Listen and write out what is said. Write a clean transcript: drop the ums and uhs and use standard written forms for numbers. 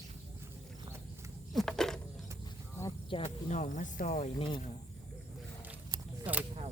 มาจ้าพี่น้อง มาซอยแม่ มาซอยเฒ่า